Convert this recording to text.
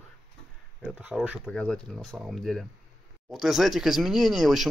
Это хороший показатель на самом деле. Вот из этих изменений очень